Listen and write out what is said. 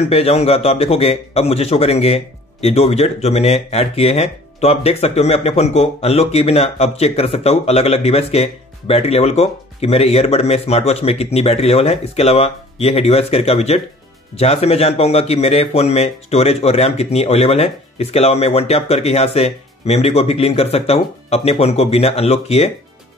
पे जाऊंगा तो आप देखोगे अब मुझे शो करेंगे ये दो विजेट जो मैंने ऐड किए हैं। तो आप देख सकते हो मैं अपने फोन को अनलॉक किए बिना अब चेक कर सकता हूँ अलग अलग डिवाइस के बैटरी लेवल को कि मेरे ईयरबड में, स्मार्ट वॉच में कितनी बैटरी लेवल है। इसके अलावा ये है डिवाइस केयर का विजेट, जहां से मैं जान पाऊंगा कि मेरे फोन में स्टोरेज और रैम कितनी अवेलेबल है। इसके अलावा मैं वन टैप करके यहाँ से मेमोरी को भी क्लीन कर सकता हूँ अपने फोन को बिना अनलॉक किए।